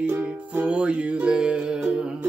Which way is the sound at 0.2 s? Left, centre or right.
Centre.